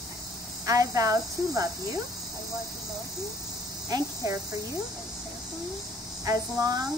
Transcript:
I vow to love you. I vow to love you. And care for you. And care for you. As long